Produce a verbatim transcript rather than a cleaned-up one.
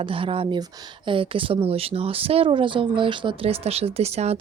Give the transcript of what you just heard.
Грамів кисломолочного сиру, разом вийшло триста шістдесят.